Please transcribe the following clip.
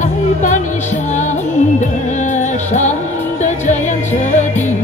爱把你伤得，伤得这样彻底。